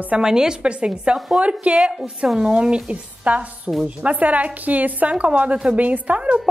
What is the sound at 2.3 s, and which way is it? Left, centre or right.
A woman's voice, centre.